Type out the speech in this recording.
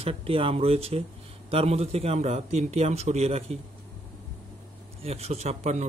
59টি আম রয়েছে, তার মধ্যে থেকে আমরা 3টি আম সরিয়ে রাখি। 156।